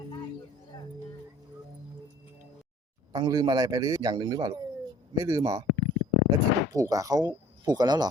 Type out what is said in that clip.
ปังลืมอะไรไปหรืออย่างหนึ่งหรือเปล่าลูกไม่ลืมเหรอ แล้วที่ผูกอ่ะเขาผูกกันแล้วเหรอ?